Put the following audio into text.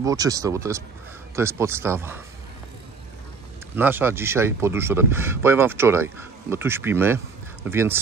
Było czysto, bo to jest podstawa. Nasza dzisiaj podróż do. Powiem wam wczoraj, bo tu śpimy, więc.